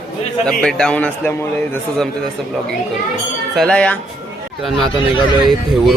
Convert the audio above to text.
तब्येत डाऊन असल्यामुळे जसं जमते तसं ब्लॉगिंग करतो. चला या मित्रांनो, आता निघालोय थेऊर.